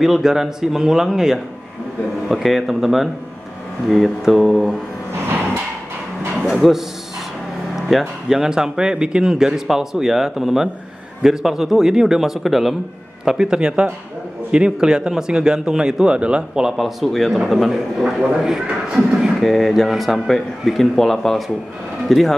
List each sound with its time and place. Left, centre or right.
0.0 s a man's voice: centre
6.4 s a man's voice: centre
7.9 s a man's voice: centre
19.4 s a man's voice: centre